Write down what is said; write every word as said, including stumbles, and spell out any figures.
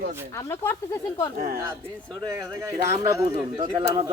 আমরা করতে চাইছেন করবেন। হ্যাঁ, সেটা আমরা বুঝুন, দরকার হলে আমার।